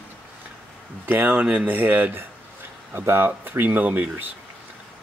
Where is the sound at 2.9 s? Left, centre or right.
Right.